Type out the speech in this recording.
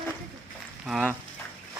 હા.